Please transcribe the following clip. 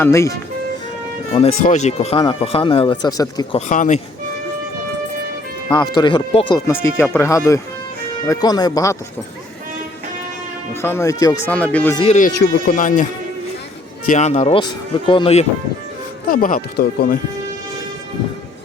Коханий. Вони схожі, кохана, коханий, але це все-таки коханий. Автор Ігор Поклад, наскільки я пригадую, виконує багато хто. Виконує ті Оксана Білозір, я чув виконання. Тіана Рос виконує. Та багато хто виконує.